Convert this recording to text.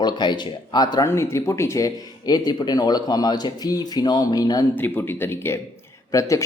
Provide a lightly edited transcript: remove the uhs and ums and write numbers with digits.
ઓળખાય છે. આ ત્રણની ત્રિપુટી છે, એ ત્રિપુટીને ઓળખવામાં આવે છે ફિનોમિનન ત્રિપુટી તરીકે. પ્રત્યક્ષ.